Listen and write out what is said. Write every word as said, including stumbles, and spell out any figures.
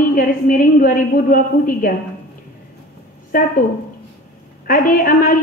Garis miring dua ribu dua puluh tiga. Satu. Ade Amalia.